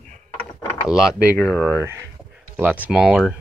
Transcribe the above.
a lot bigger or a lot smaller.